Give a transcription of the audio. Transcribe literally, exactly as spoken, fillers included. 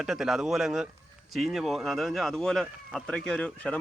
പറ്റത്തില്ല. അതുപോലെ അങ്ങ് ചീഞ്ഞ് പോ, അതെന്ന് വെച്ചാൽ അതുപോലെ അത്രയ്ക്കൊരു ക്ഷതം.